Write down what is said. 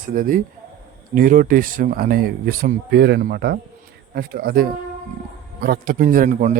అది న్యూరోటిసిం అనే విషం పేరు అనమాట. నెక్స్ట్ అదే రక్తపింజర అనుకోండి.